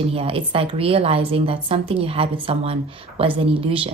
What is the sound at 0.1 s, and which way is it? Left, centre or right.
A woman's voice, right.